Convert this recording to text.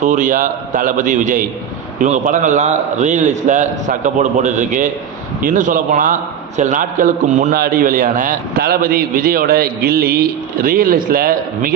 சூர்யா, தளபதி விஜய் இவங்க படங்கள்லாம் ரீ ரிலீஸில் சக்கப்போடு போட்டுட்ருக்கு. இன்னும் சொல்லப்போனால் சில நாட்களுக்கு முன்னாடி வெளியான தளபதி விஜயோட கில்லி ரீ ரிலீஸில் மிக